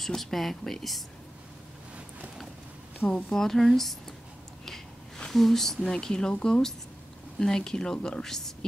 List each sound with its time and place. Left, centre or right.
0.0 s speech: centre
3.3 s speech: centre
4.6 s a sound: centre
5.3 s speech: centre